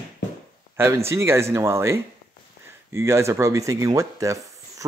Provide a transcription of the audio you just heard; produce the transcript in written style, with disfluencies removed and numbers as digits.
Haven't seen you guys in a while, eh? You guys are probably thinking, what the